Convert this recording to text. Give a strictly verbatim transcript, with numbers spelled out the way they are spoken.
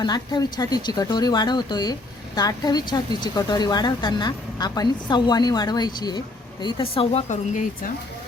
अठ्ठावीस छातीची कटोरी वाढवतोय, तर अठ्ठावीस छातीची कटोरी वाढवताना आपण सव्वाने वाढवायची आहे. तर इथं सव्वा करून घ्यायचं.